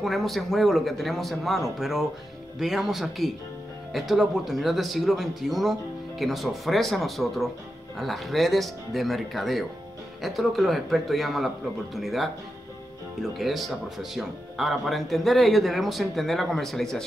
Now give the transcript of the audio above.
Ponemos en juego lo que tenemos en mano, pero veamos aquí. Esta es la oportunidad del siglo XXI que nos ofrece a nosotros a las redes de mercadeo. Esto es lo que los expertos llaman la oportunidad y lo que es la profesión. Ahora, para entender ello debemos entender la comercialización.